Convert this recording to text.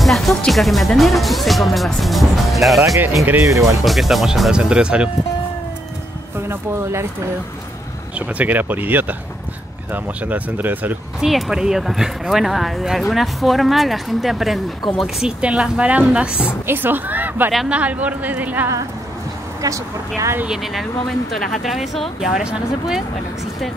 Las dos chicas que me atendieron se comen las uñas. La verdad que increíble igual, porque estamos yendo al centro de salud. Porque no puedo doblar este dedo. Yo pensé que era por idiota que estábamos yendo al centro de salud. Sí, es por idiota. Pero bueno, de alguna forma la gente aprende. Como existen las barandas, eso, barandas al borde de la calle, porque alguien en algún momento las atravesó y ahora ya no se puede. Bueno, existen.